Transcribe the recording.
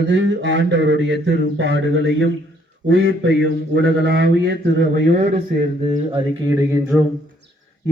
ஆண்டவருடைய திருப்பாடுகளையும் உயிர்ப்பையும் உலகளாவிய திருஅவையோடு சேர்ந்து அறிக்கையிடுகின்றோம்.